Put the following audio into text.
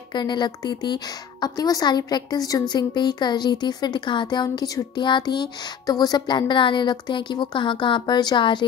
करने लगती थी। अपनी वो सारी प्रैक्टिस जुनसिंग पे ही कर रही थी। फिर दिखाते हैं उनकी छुट्टियां थी तो वो सब प्लान बनाने लगते हैं कि वो कहाँ कहाँ पर जा रहे।